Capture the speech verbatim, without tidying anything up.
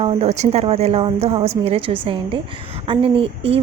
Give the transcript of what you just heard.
ఉందో, వచ్చిన తర్వాత ఎలా ఉందో హౌస్ మీరే చూసేయండి. అండ్ నేను ఈ.